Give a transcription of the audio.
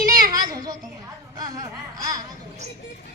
ને હાજો જો તમારે. હા હા હા.